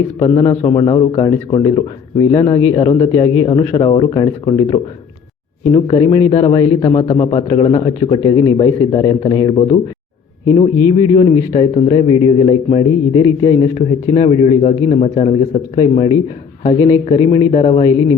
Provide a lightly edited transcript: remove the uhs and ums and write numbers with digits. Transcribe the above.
ಸ್ಪಂದನಾ ಸೋಮಣ್ಣ ಅವರು ಕಾಣಿಸಿಕೊಂಡಿದ್ದರು. ವಿಲನ್ ಆಗಿ ಅರುಂಧತಿಯಾಗಿ ಅನುಷಾ ರಾವ್ ಅವರು ಕಾಣಿಸಿಕೊಂಡಿದ್ದರು. ಇನ್ನು ಕರಿಮಣಿ ಧಾರಾವಾಹಿಯಲ್ಲಿ ತಮ್ಮ ತಮ್ಮ ಪಾತ್ರಗಳನ್ನು ಅಚ್ಚುಕಟ್ಟಾಗಿ ನಿಭಾಯಿಸಿದ್ದಾರೆ ಅಂತಲೇ ಹೇಳ್ಬೋದು. ಇನ್ನು ಈ ವಿಡಿಯೋ ನಿಮ್ಗೆ ಇಷ್ಟ ಆಯಿತು ಅಂದರೆ ವಿಡಿಯೋಗೆ ಲೈಕ್ ಮಾಡಿ. ಇದೇ ರೀತಿಯ ಇನ್ನಷ್ಟು ಹೆಚ್ಚಿನ ವಿಡಿಯೋಗಳಿಗಾಗಿ ನಮ್ಮ ಚಾನಲ್ಗೆ ಸಬ್ಸ್ಕ್ರೈಬ್ ಮಾಡಿ. ಹಾಗೆಯೇ ಕರಿಮಣಿ ಧಾರಾವಾಹಿಯಲ್ಲಿ ನಿಮ್ಮ.